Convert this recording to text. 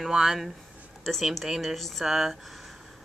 One, the same thing. There's a